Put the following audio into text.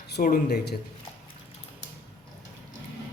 सोडून द्यायचे.